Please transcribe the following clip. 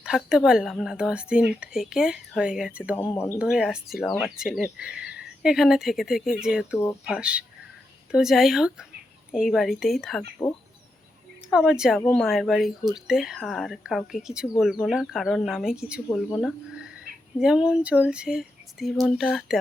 থাকতে পারলাম না, 10 দিন থেকে হয়ে গেছে, দম বন্ধ হয়ে আসছিলো আমার ছেলের এখানে থেকে থেকে যেহেতু অভ্যাস। তো যাই হোক, এই বাড়িতেই থাকবো, আবার যাব মায়ের বাড়ি ঘুরতে। আর কাউকে কিছু বলবো না, কারোর নামে কিছু বলবো না, যেমন চলছে জীবনটা।